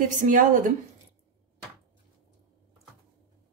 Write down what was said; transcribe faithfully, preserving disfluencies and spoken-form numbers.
Tepsimi yağladım.